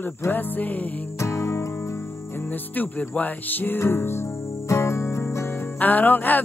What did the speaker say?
Depressing in their stupid white shoes. I don't have